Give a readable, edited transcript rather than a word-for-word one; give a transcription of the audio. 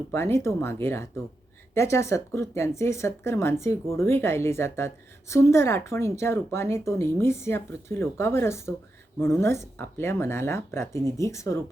रूपाने तो मागे राहतो. त्याच्या सत्कृत्यांचे, सत्कर्मांचे गोडवे गायले जातात. सुंदर आठवणींच्या रूपाने तो नेहमीच या पृथ्वीलोकावर असतो. म्हणूनच आपल्या मनाला प्रातिनिधिक स्वरूप.